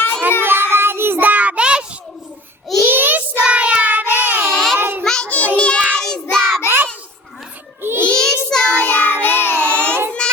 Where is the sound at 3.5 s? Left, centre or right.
Centre.